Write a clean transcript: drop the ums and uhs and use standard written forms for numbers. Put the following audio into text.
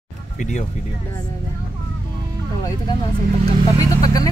Video, video. Udah. Kalau itu kan langsung tekan. Tapi itu tekannya.